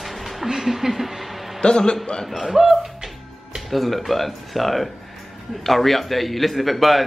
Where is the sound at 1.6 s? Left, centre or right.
Left.